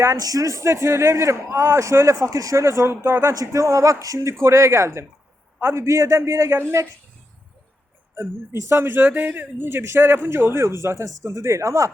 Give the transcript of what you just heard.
Yani şunu size söyleyebilirim. Aa şöyle fakir, şöyle zorluklardan çıktım ama bak şimdi Kore'ye geldim. Abi bir yerden bir yere gelmek, insan mücadele edince, bir şeyler yapınca oluyor, bu zaten sıkıntı değil ama.